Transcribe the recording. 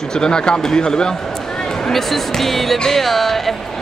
Til den her kamp, vi lige har leveret? Jeg synes, vi leverede.